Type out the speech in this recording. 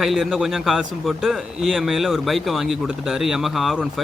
கையில் இருந்த கொஞ்சம் காசும் போட்டு இஎம்ஐயில் ஒரு பைக்கை வாங்கி கொடுத்துட்டாரு, Yamaha R15.